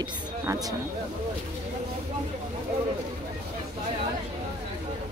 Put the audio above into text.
আচ্ছা।